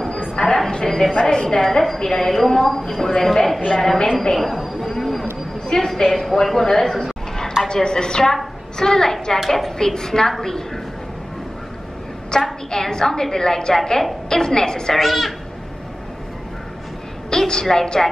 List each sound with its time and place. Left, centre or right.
0.4 s a woman's voice: left
0.8 s a woman's voice: centre
4.4 s a sound: centre
6.1 s a woman's voice: centre
12.3 s a woman's voice: centre
15.0 s speech: centre
17.3 s a woman's voice: centre